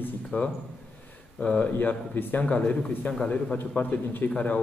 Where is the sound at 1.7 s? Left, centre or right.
Left.